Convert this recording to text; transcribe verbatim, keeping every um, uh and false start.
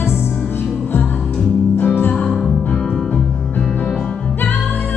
Of you I got. Now.